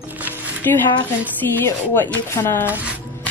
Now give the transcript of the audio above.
Do half and see what you kind of